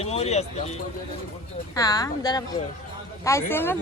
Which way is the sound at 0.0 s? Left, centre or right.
Centre.